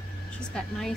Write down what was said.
She's got nice